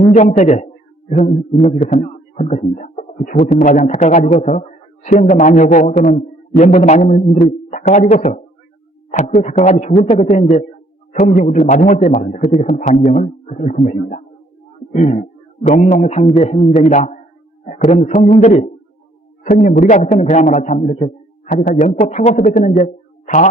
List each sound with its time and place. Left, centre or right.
0.0 s a man's voice: left